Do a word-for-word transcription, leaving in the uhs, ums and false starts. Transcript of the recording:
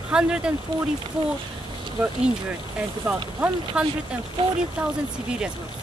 one hundred forty-four were injured and about one hundred forty thousand civilians were.